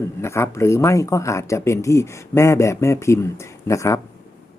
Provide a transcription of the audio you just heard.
นะครับ หรือไม่ก็อาจจะเป็นที่แม่แบบแม่พิมพ์นะครับ